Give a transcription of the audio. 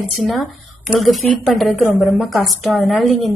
ஆயிடுச்சுன்னா உங்களுக்கு ஃபீட் பண்ணுறதுக்கு ரொம்ப ரொம்ப கஷ்டம். அதனால நீங்கள்